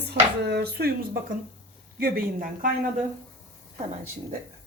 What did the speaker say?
Hazır. Suyumuz bakın göbeğinden kaynadı. Hemen şimdi.